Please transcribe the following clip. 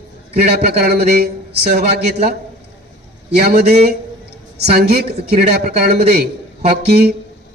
क्रीडा प्रकारांमध्ये सहभाग घेतला. यामध्ये सांघिक क्रीडा प्रकारांमध्ये हॉकी.